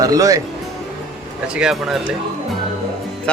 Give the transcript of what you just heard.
हरलोय. कशी काय आपण हरले?